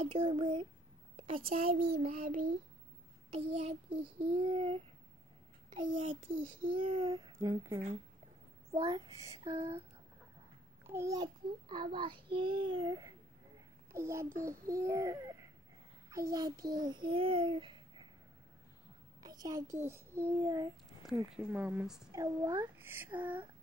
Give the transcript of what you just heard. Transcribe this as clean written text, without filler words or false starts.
I do it. I Mommy. I got it here. I got it here. Thank you. Russia. I got it over here. I got it here. I got it here. I got it here. Thank you, mamas. And Russia.